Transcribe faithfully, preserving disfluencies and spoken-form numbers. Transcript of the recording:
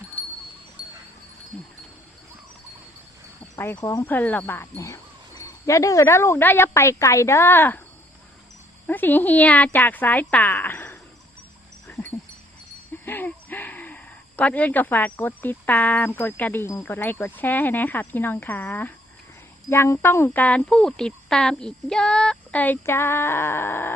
ไปของเพิ่นละบาทเนี่ยอย่าดื้อเด้อลูกเด้ออย่าไปไกลเด้อ มันสิเฮียจากสายตา ก่อนอื่นก็ฝากกดติดตาม กดกระดิ่ง กดไลค์ กดแชร์ให้นะคะพี่น้องคะ ยังต้องการผู้ติดตามอีกเยอะเลยจ้า